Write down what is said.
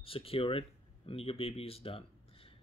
Secure it, and your baby is done.